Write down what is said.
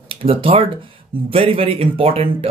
The third very, very important